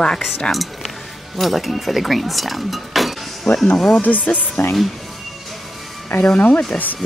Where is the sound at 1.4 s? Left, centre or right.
Centre.